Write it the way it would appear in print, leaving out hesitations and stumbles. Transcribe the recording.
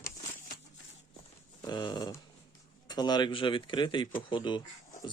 Фонарик вже відкритий, походу.